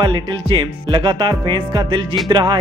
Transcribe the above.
Little champs लगातार fans का दिल जीत रहा।